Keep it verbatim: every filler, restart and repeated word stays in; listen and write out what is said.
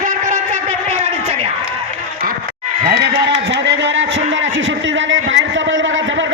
गब्बर आणि चण्या. जाऊ दे जोरात, जाऊ दे जोरात. सुंदर अशी सुट्टी झाली. बाहेरचा बैल बघा जबरदस्त.